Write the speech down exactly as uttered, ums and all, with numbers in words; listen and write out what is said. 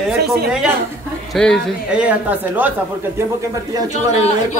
Con ella. Sí, sí. Ella está celosa porque el tiempo que invertía en Sugar en leer.